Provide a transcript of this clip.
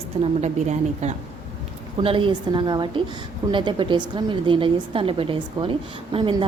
చేస్తున్నాం బిర్యానీ. ఇక్కడ కుండలు చేస్తున్నాం కాబట్టి కుండ అయితే పెట్టేసుకున్నాం. మీరు దేంట్లో చేస్తే దాంట్లో పెట్టేసుకోవాలి. మనం.